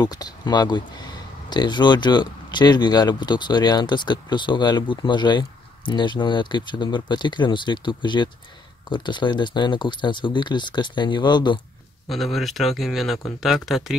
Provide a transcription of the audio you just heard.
Rūkt magui. Tai žodžiu, čia irgi gali būt toks variantas, kad pliuso gali būt mažai. Nežinau net kaip čia dabar patikrinus, reiktų pažiūrėt, kur tas laidas nueina, koks ten saugiklis, kas ten jį valdo. O dabar ištraukėm vieną kontaktą, 3.